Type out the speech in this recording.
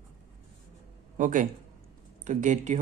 ওকে, তো গেটটি।